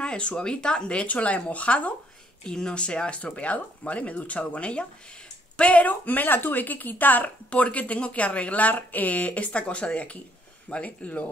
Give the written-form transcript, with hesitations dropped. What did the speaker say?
Es suavita, de hecho la he mojado y no se ha estropeado, ¿vale? Me he duchado con ella, pero me la tuve que quitar porque tengo que arreglar esta cosa de aquí, ¿vale?